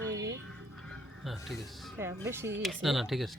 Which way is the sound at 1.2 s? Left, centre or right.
Centre.